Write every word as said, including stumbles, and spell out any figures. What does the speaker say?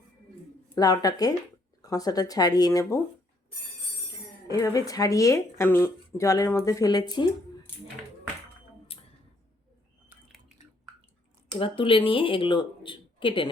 লাউটাকে খোসাটা ছাড়িয়ে নেব। এইভাবে ছাড়িয়ে আমি জলের মধ্যে ফেলেছি। এবার তুলে নিয়ে এগুলো কেটে নেব।